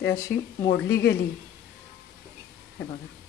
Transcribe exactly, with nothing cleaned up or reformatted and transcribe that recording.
ते अशी मोडली गेली. हे बघा.